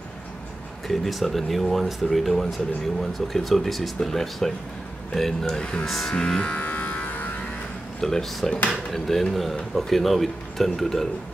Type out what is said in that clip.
Okay, these are the new ones, the redder ones are the new ones. Okay, so this is the left side, and you can see the left side, and then okay, now we turn to the